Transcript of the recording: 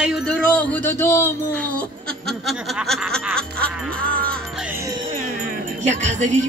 Дорогу додому. Яка завірюха.